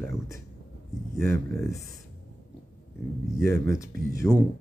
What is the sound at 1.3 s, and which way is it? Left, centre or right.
Speech, centre.